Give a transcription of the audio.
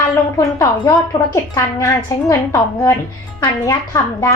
ลงทุนต่อยอดธุรกิจการงานใช้เงินต่อเงิน อันนี้ทำได้